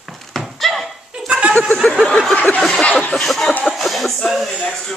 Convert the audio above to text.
And then suddenly next to